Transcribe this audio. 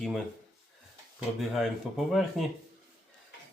Ми пробігаємо по поверхні.